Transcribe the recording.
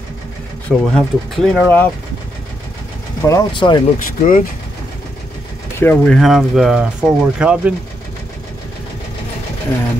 So we'll have to clean her up, but outside looks good. Here we have the forward cabin, and